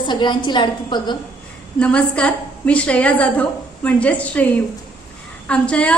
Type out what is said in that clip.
सगळ्यांची लाडकी पग. नमस्कार, मी श्रेया जाधव म्हणजेच श्रेयू. आमच्या या